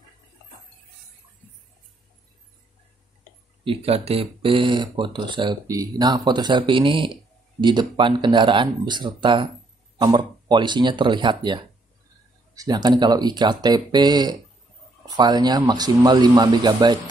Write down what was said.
e-KTP foto selfie. Nah, foto selfie ini di depan kendaraan beserta nomor polisinya terlihat ya. Sedangkan kalau e-KTP filenya maksimal 5 MB.